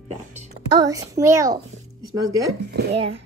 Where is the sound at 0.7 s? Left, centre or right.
Centre.